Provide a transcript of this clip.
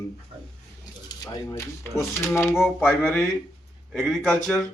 Paschimbanga primary agriculture.